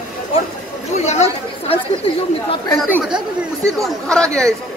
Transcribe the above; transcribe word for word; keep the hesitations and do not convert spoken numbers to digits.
और जो यहाँ सांस्कृतिक जो मिथिला पेंटिंग है उसी को उखाड़ा गया है इसको।